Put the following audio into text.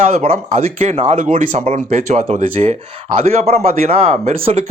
படம், அதுக்கே 4 கோடி சம்பளம்னு பேச்சுவார்த்தை வந்துச்சு. அதுக்கப்புறம் பார்த்தீங்கன்னா மெர்சலுக்கு.